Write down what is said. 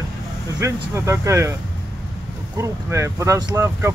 Женщина такая крупная подошла в кафе.